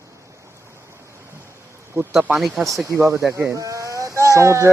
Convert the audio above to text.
কুত্তা পানি খাচ্ছে কিভাবে দেখেন। সমুদ্রের।